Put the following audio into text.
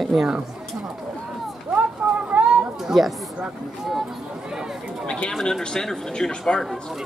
Now. Yes. McCammon under center for the Junior Spartans.